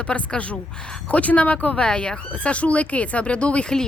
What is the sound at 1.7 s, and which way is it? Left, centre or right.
Speech, left.